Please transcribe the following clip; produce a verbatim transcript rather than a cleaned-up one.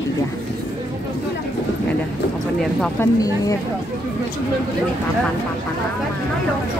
Tiga. Ini ada souvenir-souvenir. Ini papan-papan nama.